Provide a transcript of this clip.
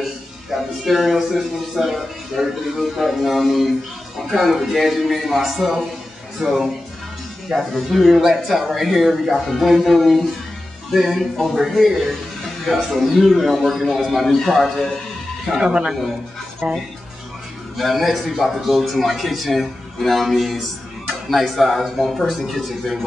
Got the stereo system set up, everything hooked up, you know what I mean? I'm kind of a gadget man myself, so got the computer, laptop right here, we got the windows. Then over here, we got some music I'm working on, it's my new project. Kind of, you know. Now next we about to go to my kitchen, you know what I mean? It's nice size, one person kitchen thing.